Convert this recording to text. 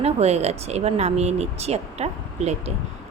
হয়ে গেছে। এবার নামিয়ে নিচ্ছি একটা প্লেটে।